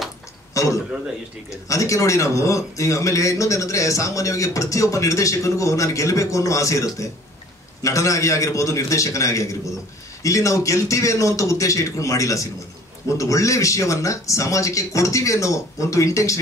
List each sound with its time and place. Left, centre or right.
0.6 s a man's voice: left